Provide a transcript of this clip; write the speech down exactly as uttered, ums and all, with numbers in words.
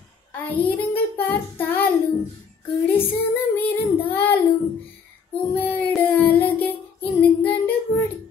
ஆயிரங்கள் பார்த்தாலும் குடிசனம் இருந்தாலும் உம்மை விட அழகே இன்னும் கண்டுபிடி.